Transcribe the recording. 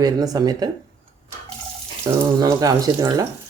വരുന്ന സമയത്ത് നമുക്ക് ആവശ്യത്തിനുള്ള